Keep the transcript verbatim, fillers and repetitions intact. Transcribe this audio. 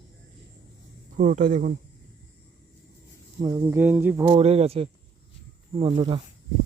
পুরোটাই দেখুন, গেঞ্জি ভরে গেছে বন্ধুরা।